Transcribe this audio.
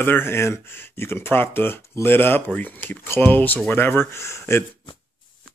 And you can prop the lid up, or you can keep it closed or whatever. It